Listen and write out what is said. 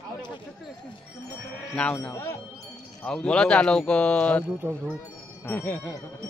नाव नाव बोला त्या लवकर. अवधूत अवधूत. हा.